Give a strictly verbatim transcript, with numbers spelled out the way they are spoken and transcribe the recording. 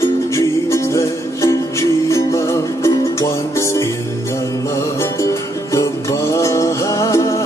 Dreams that you dream of once in a lullaby.